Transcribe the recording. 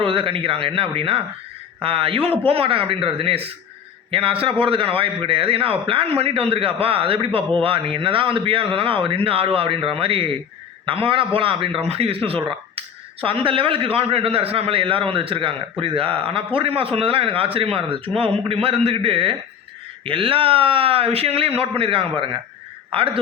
இதை கணிக்கிறாங்க. என்ன அப்படின்னா, இவங்க போக மாட்டாங்க அப்படின்றார் தினேஷ். ஏன்னா அர்ச்சனா போகிறதுக்கான வாய்ப்பு கிடையாது. ஏன்னா அவள் பிளான் பண்ணிட்டு வந்திருக்காப்பா, அது எப்படிப்பா போவா, நீ என்னதான் வந்து பிஆர் சொன்னாலும் அவள் நின்று ஆடுவா அப்படின்ற மாதிரி, நம்ம வேணால் போகலாம் அப்படின்ற மாதிரி விஷ்ணு சொல்கிறான். ஸோ அந்த லெவலுக்கு கான்ஃபிடென்ட் வந்து அர்ச்சனா மேலே எல்லாரும் வந்து வச்சிருக்காங்க, புரியுதா? ஆனால் பூர்ணிமா சொன்னதெல்லாம் எனக்கு ஆச்சரியமாக இருந்தது. சும்மா உமுக்குடி மாதிரி இருந்துக்கிட்டு எல்லா விஷயங்களையும் நோட் பண்ணியிருக்காங்க பாருங்கள். அடுத்து.